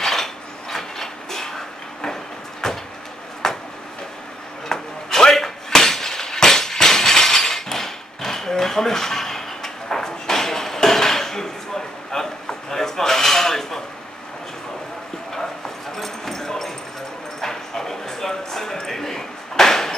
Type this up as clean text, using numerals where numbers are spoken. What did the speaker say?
אוי! 5. על הרצפה, על הרצפה. I want to start at 7.